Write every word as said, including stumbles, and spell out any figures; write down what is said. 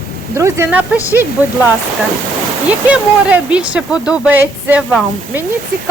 Друзі, напишіть, будь ласка, яке море більше подобається вам? Мені цікаво.